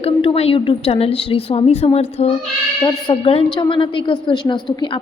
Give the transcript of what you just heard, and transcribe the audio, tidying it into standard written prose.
Welcome to my YouTube channel Shri Swami Samarth. तर सगळ्यांच्या मनात एकच प्रश्न असतो की.